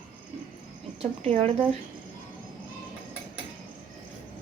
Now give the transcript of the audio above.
ચપટી હળદર.